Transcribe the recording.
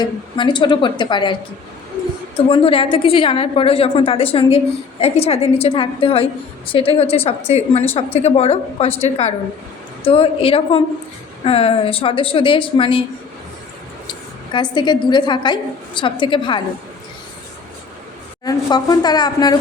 মানে ছোটো করতে পারে আর কি। তো বন্ধুরা, এত কিছু জানার পরেও যখন তাদের সঙ্গে একই ছাদের নিচে থাকতে হয়, সেটাই হচ্ছে সবচেয়ে মানে সবথেকে বড় কষ্টের কারণ। তো এরকম সদস্যদের মানে কাছ থেকে দূরে থাকাই সবথেকে ভালো, কারণ কখন তারা আপনার।